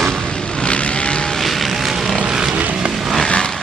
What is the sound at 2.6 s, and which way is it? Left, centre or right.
Vehicle, right.